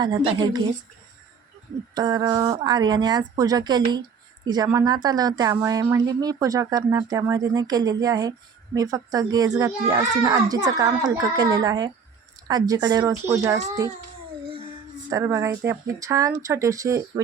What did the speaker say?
घालत आहे गेज. तर आर्याने आज पूजा केली, तिच्या मनात आलं, त्यामुळे म्हणली मी पूजा करणार, त्यामुळे तिने केलेली आहे. मी फक्त गेज घातली. आज तिनं आजीचं काम हलकं केलेलं आहे. आजीकडे रोज पूजा असते. तर बघा, इथे आपली छान छोटीशी.